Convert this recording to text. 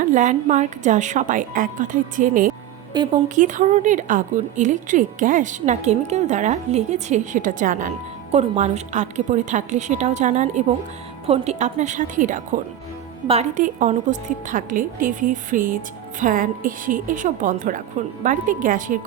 Landmark যা সবাই এক কথায় চেনে এবং কী ধরনের আগুন, ইলেকট্রিক, গ্যাস না কেমিক্যাল দ্বারা লেগেছে সেটা জানান। কোনো মানুষ আটকে পড়ে থাকলে সেটাও জানান এবং ফোনটি আপনার সাথেই রাখুন। বাড়িতে অনুপস্থিত থাকলে TV, fridge, fan, AC এসব বন্ধ রাখুন। বাড়িতে গ্যাসের